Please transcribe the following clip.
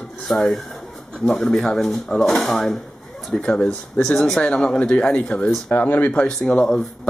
So I'm not going to be having a lot of time to do covers. This isn't saying I'm not going to do any covers. I'm going to be posting a lot of